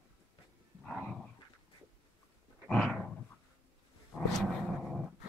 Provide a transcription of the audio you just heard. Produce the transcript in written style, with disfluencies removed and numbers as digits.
(no speech)